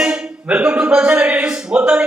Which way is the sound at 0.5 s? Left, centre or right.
Right.